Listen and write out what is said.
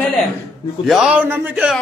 ಯಾವ ನಂಬಿಕೆ?